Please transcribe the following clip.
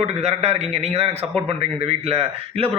கரெக்டாக இருக்கீங்க, நீங்கள் தான் எனக்கு சப்போர்ட் பண்ணுறீங்க இந்த வீட்டில். இல்லை ப்ரோ.